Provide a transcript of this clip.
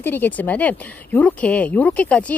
드리겠지만은 요렇게까지.